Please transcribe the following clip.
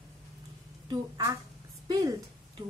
To act spelled to.